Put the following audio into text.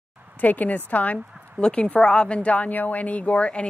Taking his time, looking for Avendano and Igor, and